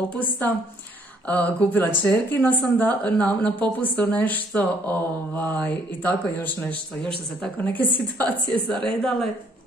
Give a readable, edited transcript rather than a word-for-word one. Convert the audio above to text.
Popusta. Kupila ćerkino sam na popustu nešto, i tako još nešto, još su se tako neke situacije zaredale.